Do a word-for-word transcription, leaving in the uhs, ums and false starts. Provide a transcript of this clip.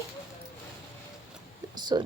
So.